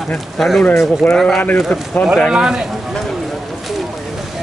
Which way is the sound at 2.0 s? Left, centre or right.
Left.